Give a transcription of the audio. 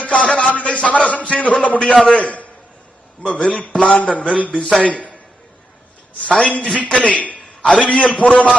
நாம் இதை சமரசம் செய்து கொள்ள முடியாது. ரொம்ப well planned and well designed, scientifically, அறிவியல் பூர்வமாக.